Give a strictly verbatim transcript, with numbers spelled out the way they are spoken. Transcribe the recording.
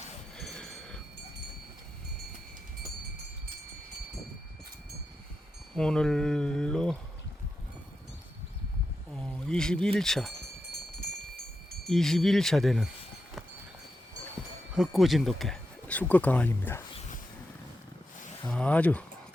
오늘로 어, 이십일 차 이십일 차 되는 흑구 진돗개 수컷 강아지입니다. 아주.